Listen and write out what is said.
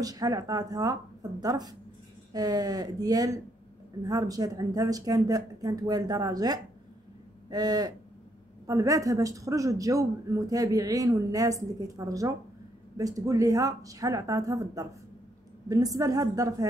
شحال عطاتها في الظرف ديال نهار مشات عندها فاش كانت والده رجاء. طلباتها باش تخرج وتجاوب المتابعين والناس اللي كيتفرجوا باش تقول لها شحال عطاتها في الظرف. بالنسبة لهاد الظرف.